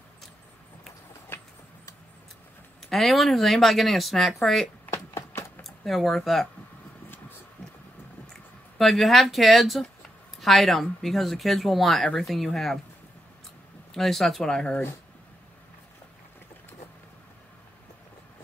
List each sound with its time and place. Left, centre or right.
2.8 s speech: centre
4.9 s a sound: left
5.6 s speech: centre
8.3 s speech: centre
13.9 s speech: centre